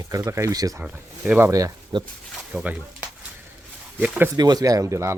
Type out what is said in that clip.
इकडचा काही विशेष हार्ड आहे. हे बाबरे, गप. हो का, ह्यो. एकच दिवस व्यायाम दिला.